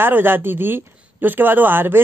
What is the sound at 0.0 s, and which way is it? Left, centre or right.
Speech, right.